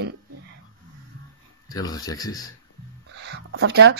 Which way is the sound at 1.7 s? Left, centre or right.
Centre.